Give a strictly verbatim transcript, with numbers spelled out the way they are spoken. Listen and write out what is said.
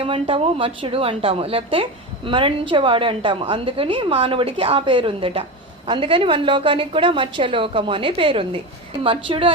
ఏమంటాము? మత్స్యుడు అంటాము, లేకపోతే మరణించేవాడు అంటాము. అందుకని మానవుడికి ఆ పేరు ఉందట. అందుకని మన లోకానికి కూడా మత్స్యలోకము అనే పేరుంది. మత్స్యుడు.